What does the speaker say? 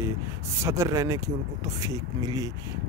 सदर रहने की उनको तौफीक मिली।